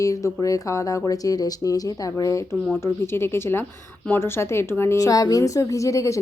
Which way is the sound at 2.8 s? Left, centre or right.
Left.